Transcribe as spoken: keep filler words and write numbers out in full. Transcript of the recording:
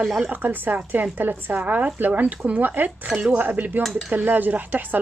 على الأقل ساعتين ثلاث ساعات. لو عندكم وقت خلوها قبل بيوم بالثلاجة، راح تحصل.